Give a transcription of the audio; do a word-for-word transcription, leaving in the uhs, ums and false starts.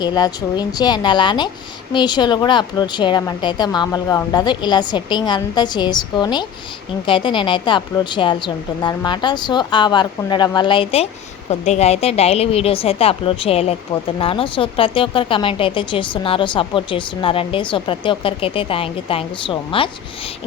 ఇలా చూపించి అండ్ అలానే మీషోలో కూడా అప్లోడ్ చేయడం అంటే అయితే మామూలుగా ఉండదు. ఇలా సెట్టింగ్ అంతా చేసుకొని ఇంకైతే నేనైతే అప్లోడ్ చేయాల్సి ఉంటుంది అనమాట. సో ఆ వర్క్ ఉండడం వల్ల అయితే కొద్దిగా అయితే డైలీ వీడియోస్ అయితే అప్లోడ్ చేయలేకపోతున్నాను. సో ప్రతి ఒక్కరు కమెంట్ అయితే చేస్తున్నారు, సపోర్ట్ చేస్తున్నారండి. సో ప్రతి ఒక్కరికి అయితే thank you, thank you so much.